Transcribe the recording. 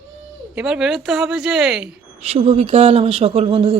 এবার বেরোতে হবে যে। শুভ বিকাল আমার সকল বন্ধুদের।